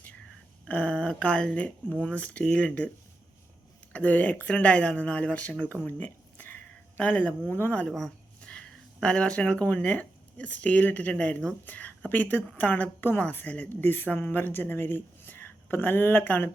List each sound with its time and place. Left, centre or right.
0.6 s speech: left
3.9 s speech: left
6.3 s a sound: left
7.9 s speech: centre
8.4 s speech: centre